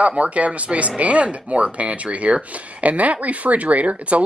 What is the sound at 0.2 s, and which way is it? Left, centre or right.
Speech, right.